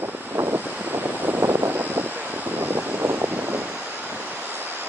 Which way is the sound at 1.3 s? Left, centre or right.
Right.